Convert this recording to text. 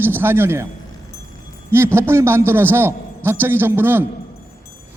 94년이에요. 이 법을 만들어서 박정희 정부는.